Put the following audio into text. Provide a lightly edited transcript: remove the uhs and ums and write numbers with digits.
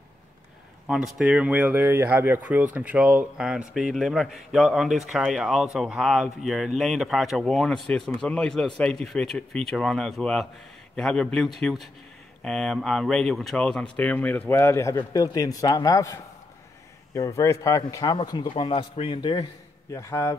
On the steering wheel there, you have your cruise control and speed limiter. On this car, you also have your lane departure warning system, so a nice little safety feature on it as well. You have your Bluetooth and radio controls on the steering wheel as well. You have your built-in sat-nav. Your reverse parking camera comes up on that screen there. You have